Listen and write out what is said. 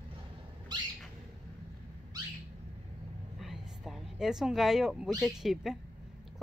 Ahí está. Es un gallo buchechipe.